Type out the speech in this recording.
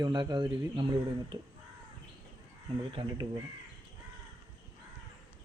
ഉണ്ടാക്കാത്ത രീതി നമ്മളിവിടെ നിന്നിട്ട് നമുക്ക് കണ്ടിട്ട് പോകാം.